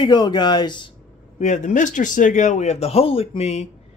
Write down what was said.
Here you go, guys. We have the Mr. Siga, we have the Holikme,